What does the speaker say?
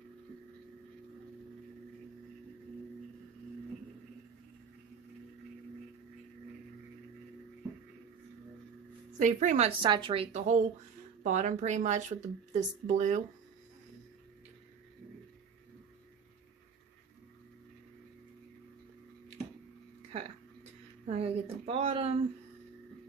So you pretty much saturate the whole bottom pretty much with this blue. Okay, I gotta get the bottom.